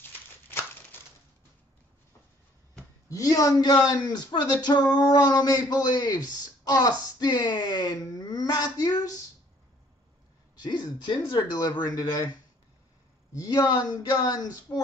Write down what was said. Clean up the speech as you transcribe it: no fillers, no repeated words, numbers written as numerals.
Young Guns for the Toronto Maple Leafs, Auston Matthews. Jesus, the tins are delivering today. Young Guns for